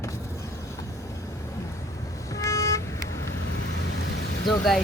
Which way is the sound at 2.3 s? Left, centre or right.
Left.